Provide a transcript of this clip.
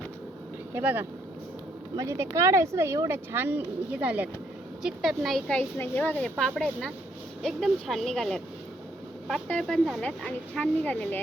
हे बघा, म्हणजे ते काढाय सुद्धा एवढ्या छान हे झाल्यात, चिकटत नाही, काहीच नाही. हे बघा, हे पापड आहेत ना, एकदम छान निघाल्यात, पातळ पण झाल्यात आणि छान निघालेले आहेत.